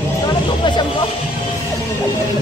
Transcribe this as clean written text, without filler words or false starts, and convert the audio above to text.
Sorry, ko.